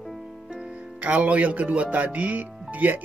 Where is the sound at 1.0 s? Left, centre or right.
Right.